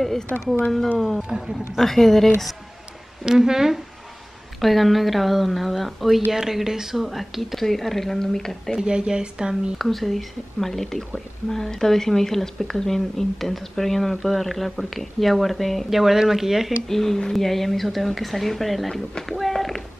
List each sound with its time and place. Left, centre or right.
0.3 s speech: centre
1.9 s speech: centre
3.3 s speech: centre
4.6 s speech: centre
8.7 s speech: right
9.8 s speech: centre
16.8 s speech: centre